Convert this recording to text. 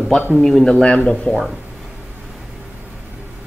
Button new in the lambda form.